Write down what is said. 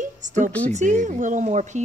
Still Bootsy, a little more pea